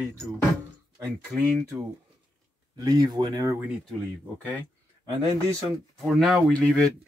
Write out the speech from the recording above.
To and clean to leave whenever we need to leave, okay? And then this one, for now, we leave it.